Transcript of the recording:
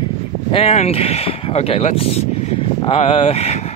And, okay, let's.